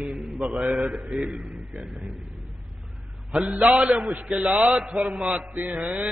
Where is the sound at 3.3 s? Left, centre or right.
Centre.